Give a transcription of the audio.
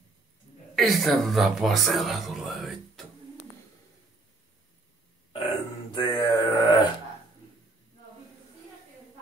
Mistä tota paskaa tulee vittu? En tiedä.